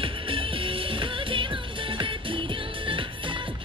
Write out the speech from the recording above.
굳이 뭔가 될 필요는 없어.